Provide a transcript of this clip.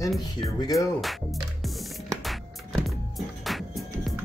And here we go.